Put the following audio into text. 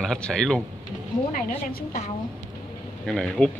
Là hết sảy luôn. Mua này nữa đem xuống tàu. Cái này úp.